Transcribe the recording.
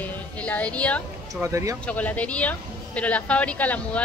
Heladería. Chocolatería. Chocolatería, pero la fábrica la mudaron.